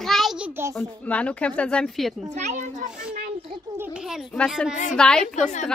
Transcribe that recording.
Drei gegessen. Und Manu kämpft an seinem vierten. Zwei und hat an meinem dritten gekämpft. Was sind 2 plus 3?